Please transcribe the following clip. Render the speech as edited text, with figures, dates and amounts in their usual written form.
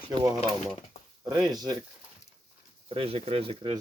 Кілограма. Рижик. Рижик, рижик, рижик.